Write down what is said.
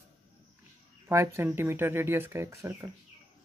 5 centimetre radius का एक circle.